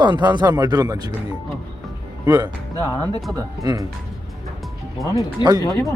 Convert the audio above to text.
안 타는 사람 말 들었 난 지금니. 어. 왜? 내가 안 한댔거든. 응. 보람이가 아니. 이번.